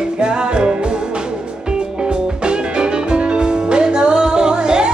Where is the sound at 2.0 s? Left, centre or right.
Right.